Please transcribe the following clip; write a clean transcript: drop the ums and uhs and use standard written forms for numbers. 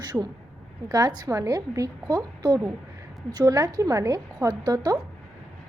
কুসুম। গাছ মানে বৃক্ষ, তরু। জোনাকি মানে খদ্যোত।